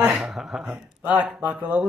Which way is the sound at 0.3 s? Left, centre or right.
Centre.